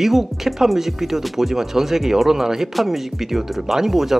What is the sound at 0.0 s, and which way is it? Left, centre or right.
Speech, centre.